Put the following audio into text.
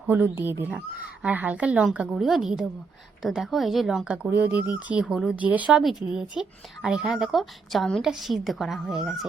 হলুদ দিয়ে দিলাম, আর হালকা লঙ্কা গুঁড়িও দিয়ে দেবো। তো দেখো এই যে লঙ্কা গুঁড়িও দিয়ে দিয়েছি, হলুদ জিরে সবই দিয়ে দিয়েছি। আর এখানে দেখো চাউমিনটা সিদ্ধ করা হয়ে গেছে।